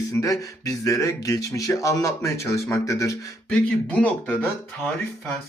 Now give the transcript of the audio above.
Bizlere geçmişi anlatmaya çalışmaktadır. Peki bu noktada tarih felsefesi